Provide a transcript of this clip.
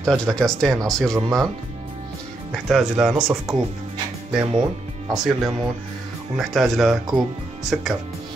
نحتاج لكاستين عصير رمان، نحتاج لنصف كوب ليمون، عصير ليمون، وبنحتاج لكوب سكر.